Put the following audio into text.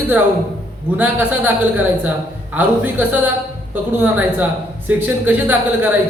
राहून गुन्हा कसा दाखल करायचा, आरोपी कसा पकडून आणायचा, सेक्शन कसे दाखल करायचे.